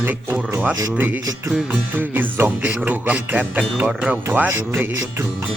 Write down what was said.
Уроди, і зомбі кругом тебе хороводи.